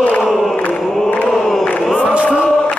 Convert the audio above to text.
Saçtı.